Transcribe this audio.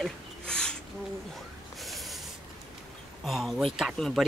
हाँ, ओहि कात में बड़ी।